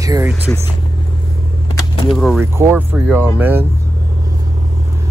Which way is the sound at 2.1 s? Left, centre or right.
Centre.